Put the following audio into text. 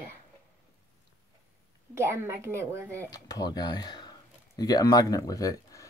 Get a magnet with it. Poor guy. You get a magnet with it.